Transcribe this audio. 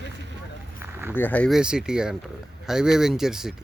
ఇది highway city అంటారు, highway venture city.